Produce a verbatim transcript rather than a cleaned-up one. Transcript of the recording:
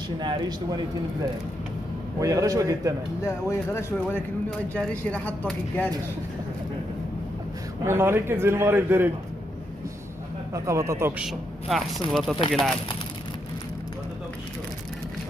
شي ناريش دوانيتين البلاد ويغرش وقت الثمن. لا ويغرش، ولكن وني غنجاريش راه حطو كي كاريش. من نهار كتزي المغرب direct. بقى بطاطا وكشو، أحسن بطاطا في العالم. بطاطا وكشو.